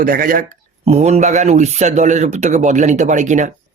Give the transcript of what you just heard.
দেখা যাক মোহনবাগান উড়িষ্যার দলের উপর থেকে বদলা নিতে পারে কিনা।